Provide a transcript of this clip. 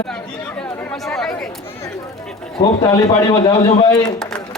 ખૂબ તાલી પાડી વધાવજો ભાઈ.